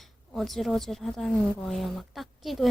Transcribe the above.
어질어질하다는 거예요. 막 닦기도.